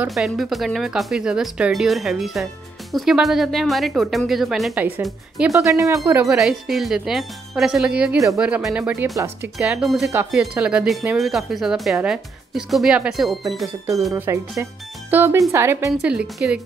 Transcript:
और पेन भी पकड़ने में काफ़ी ज़्यादा स्टर्डी और हैवी सा है। उसके बाद आ जाते हैं हमारे टोटम के जो पेन है टाइसन। ये पकड़ने में आपको रबराइज फील देते हैं और ऐसा लगेगा कि रबर का पेन है, बट ये प्लास्टिक का है। तो मुझे काफ़ी अच्छा लगा, देखने में भी काफ़ी ज़्यादा प्यारा है। इसको भी आप ऐसे ओपन कर सकते हो दोनों साइड से। तो अब इन सारे पेन से लिख के देखते